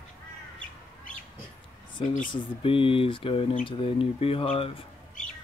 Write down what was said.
So this is the bees going into their new beehive.